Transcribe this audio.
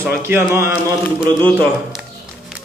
Só aqui a nota do produto, ó.